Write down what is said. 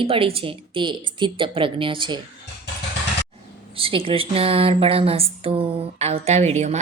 પડી છે. તે સ્થિતપ્રજ્ઞ છે. શ્રી કૃષ્ણાર્પણમસ્તુ. આવતા વિડીયોમાં.